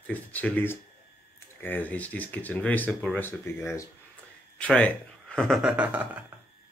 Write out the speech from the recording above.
Taste the chilies. Guys, HD's Kitchen, very simple recipe, guys. Try it.